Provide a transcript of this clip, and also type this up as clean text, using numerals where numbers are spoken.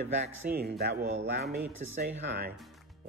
A vaccine that will allow me to say hi.